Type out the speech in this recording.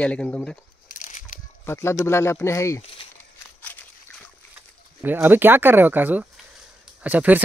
लेकिन तुमरे पतला दुबला ले अपने है ही। अभी क्या कर रहे हो कासू? अच्छा फिर से।